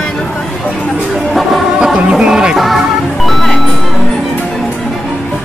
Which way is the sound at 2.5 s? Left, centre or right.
Centre.